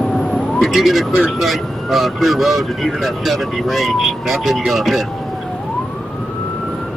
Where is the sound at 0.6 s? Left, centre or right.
Centre.